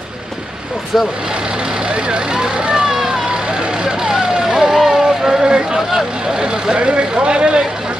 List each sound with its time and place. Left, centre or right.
0.9 s speech: centre
2.0 s speech: right
2.7 s vehicle: centre
4.8 s a sound: centre
6.4 s speech: right